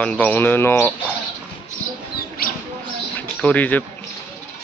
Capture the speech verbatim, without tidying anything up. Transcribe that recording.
बावनो न' फेक्ट'रि जोब।